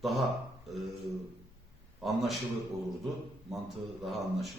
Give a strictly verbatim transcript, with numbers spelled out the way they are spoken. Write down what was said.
Daha e, anlaşılır olurdu. Mantığı daha anlaşılır.